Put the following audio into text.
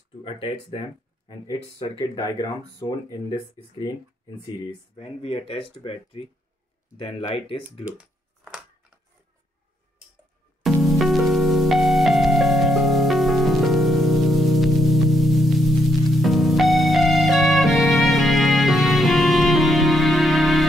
To attach them, and its circuit diagram shown in this screen in series. When we attach the battery, then light is glow.